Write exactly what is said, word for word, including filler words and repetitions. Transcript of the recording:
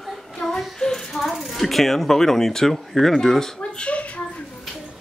What's the top number? You can, but we don't need to. You're gonna do this. What's your top number?